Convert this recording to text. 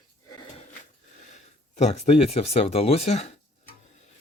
Так, здається, все вдалося.